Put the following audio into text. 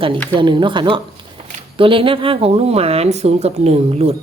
กันอีกเทื่อหนึ่งเนาะค่ะเนาะ ตัวเลขแนวทางของลุงหมาน0กับ1หลุด